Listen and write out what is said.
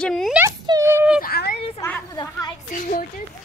Gymnastics. I'm gonna do something with the high. So just.